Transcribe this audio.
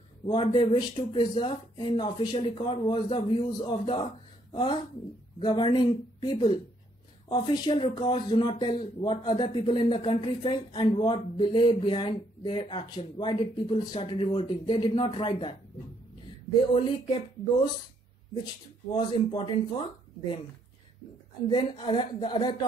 What they wished to preserve in official record was the views of the governing people. Official records do not tell what other people in the country felt and what lay behind their action. Why did people start revolting? They did not write that. They only kept those which was important for them. And then the other